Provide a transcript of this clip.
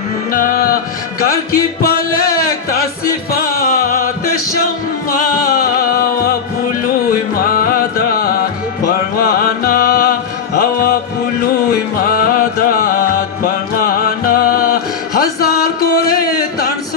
گر کی پلک تا صفات شمع، اوا پولوئی مدد پروانہ، اوا پولوئی مدد پروانہ۔ ہزار کورے تان۔